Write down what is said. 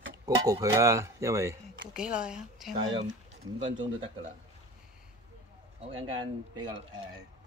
焗焗佢啦，因為焗幾耐啊？請問？大約5分鐘都得㗎啦。好，一陣間俾個。